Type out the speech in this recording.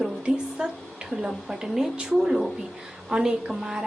ક્રોધી, શઠ લંપટ ને છું લોભી. અનેક મારા.